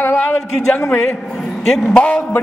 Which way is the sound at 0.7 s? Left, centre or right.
Centre.